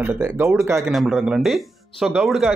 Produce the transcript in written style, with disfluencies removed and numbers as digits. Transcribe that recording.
గౌడు కాకి నెమలి రంగులండి. సో గౌడు కాకి.